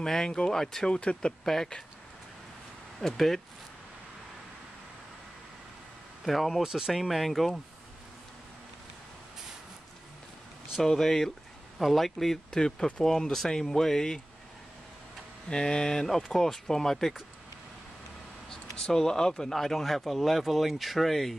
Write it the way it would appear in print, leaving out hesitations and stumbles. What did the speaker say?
Angle. I tilted the back a bit. They're almost the same angle, so they are likely to perform the same way. And of course, for my big solar oven, I don't have a leveling tray.